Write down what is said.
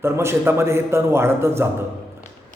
तर मग शेतामध्ये हे तण वाढतच जातं.